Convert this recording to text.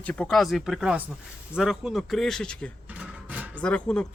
Показує прекрасно. За рахунок кришечки, за рахунок.